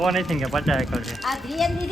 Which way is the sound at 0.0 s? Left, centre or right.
Centre.